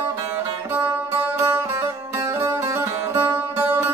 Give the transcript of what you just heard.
(no speech)